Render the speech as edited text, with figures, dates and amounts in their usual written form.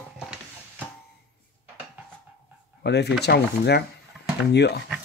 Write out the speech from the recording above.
Và đây phía trong của thùng rác bằng nhựa.